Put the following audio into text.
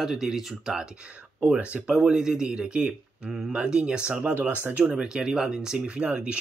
E dei risultati. Ora, se poi volete dire che Maldini ha salvato la stagione perché è arrivato in semifinale di